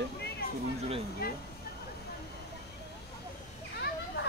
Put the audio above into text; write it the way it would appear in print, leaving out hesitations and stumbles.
Turuncu rengi.